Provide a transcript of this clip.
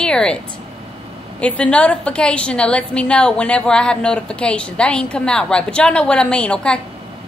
Hear it. It's a notification that lets me know whenever I have notifications. That ain't come out right, but y'all know what I mean, okay?